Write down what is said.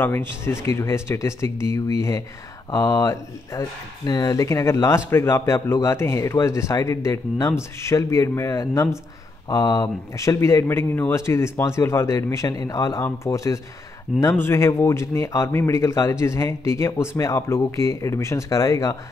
Provinces की जो है स्टेटिस्टिक दी हुई है। लेकिन अगर लास्ट पैराग्राफ पे आप लोग आते हैं, it was decided that NUMS shall be the admitting university responsible for the admission in all armed forces। NUMS जो है वो जितनी army medical colleges हैं, ठीक है, उसमें आप लोगों के एडमिशन्स कराएगा।